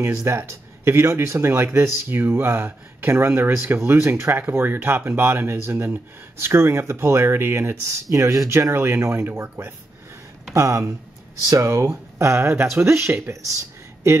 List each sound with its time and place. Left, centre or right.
0.0 s speech: right
8.5 s speech: right
10.5 s speech: right